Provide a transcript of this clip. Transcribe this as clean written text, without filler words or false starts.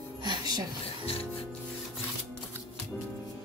Shut up.